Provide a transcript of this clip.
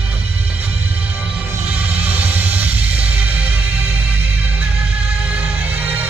(no speech)